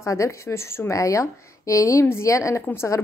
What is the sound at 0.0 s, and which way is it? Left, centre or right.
A woman's voice, left.